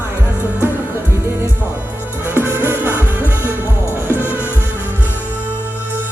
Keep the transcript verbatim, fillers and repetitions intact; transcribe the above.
ใหม่ล่าสุดให้ลำเพลินอินดี้เรคคอร์ด เพิ่งฝากเพิ่งคิดพอ